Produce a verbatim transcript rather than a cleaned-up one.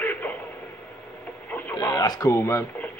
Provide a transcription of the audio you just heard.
Yeah, that's cool, man.